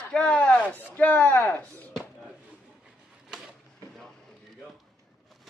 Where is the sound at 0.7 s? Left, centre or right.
Left.